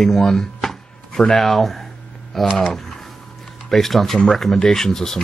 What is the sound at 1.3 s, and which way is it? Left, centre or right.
Speech, centre.